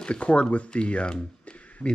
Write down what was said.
The cord with the